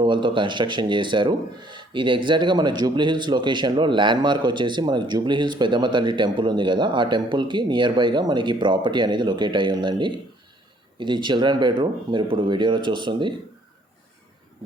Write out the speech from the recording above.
అప్రూవల్తో construction చేశారు. ఇది ఎగ్జాక్ట్గా మన జూబ్లీ హిల్స్ లొకేషన్లో ల్యాండ్ మార్క్ వచ్చేసి మనకి జూబ్లీ హిల్స్ పెద్దమ్మ తల్లి టెంపుల్ ఉంది కదా, ఆ టెంపుల్కి నియర్ బైగా మనకి ప్రాపర్టీ అనేది లొకేట్ అయ్యి ఉందండి. ఇది చిల్డ్రన్ బెడ్రూమ్, మీరు ఇప్పుడు వీడియోలో చూస్తుంది.